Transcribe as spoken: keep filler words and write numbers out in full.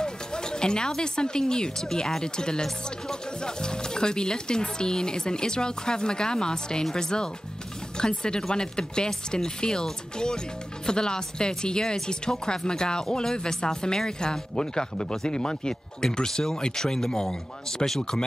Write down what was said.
And now there's something new to be added to the list. Kobi Lichtenstein is an Israel Krav Maga master in Brazil, considered one of the best in the field. For the last thirty years, he's taught Krav Maga all over South America. In Brazil, I trained them all. Special